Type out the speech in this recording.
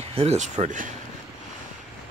It is pretty.